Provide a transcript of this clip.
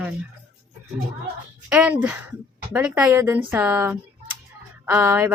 And, balik tayo dun sa may